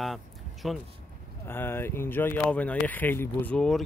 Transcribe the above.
چون اینجا یه oven ای خیلی بزرگ.